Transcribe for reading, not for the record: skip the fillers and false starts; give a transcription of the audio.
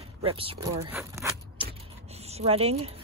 rips or threading.